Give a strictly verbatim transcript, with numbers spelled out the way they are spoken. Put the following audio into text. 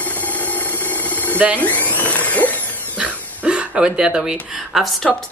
Then, oops, I went the other way. I've stopped.